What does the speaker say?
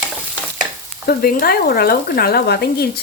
இப்போ வெங்காயம் ஓரளவுக்கு நல்லா வதங்கிருச்சு.